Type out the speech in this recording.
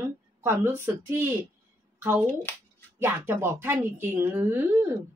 ความรู้สึกที่เขา อยากจะบอกท่านจริงๆหรือ